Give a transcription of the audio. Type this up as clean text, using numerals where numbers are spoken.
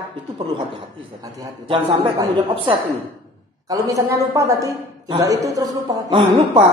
Itu perlu hati-hati. Hati-hati. Jangan sampai kemudian offset ini. Kalau misalnya lupa berarti juga itu terus lupa. Ah, lupa.